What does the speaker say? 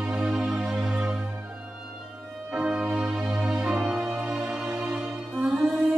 I